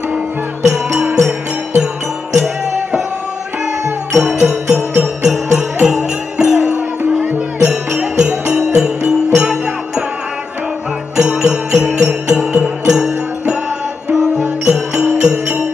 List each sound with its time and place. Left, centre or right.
0.6 s music: right
2.3 s music: centre
4.2 s music: centre
11.1 s music: centre